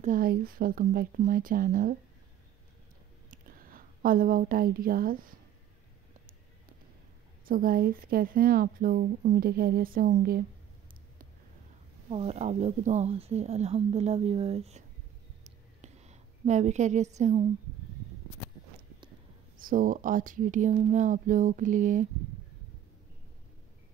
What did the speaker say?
Guys, welcome back to my channel all about ideas. So guys, कैसे हैं आप लोग? उम्मीद है खैरियत से होंगे और आप लोगों की दुआओं से अल्हम्दुलिल्लाह व्यूअर्स मैं भी खैरियत से हूँ। सो आज की वीडियो में मैं आप लोगों के लिए।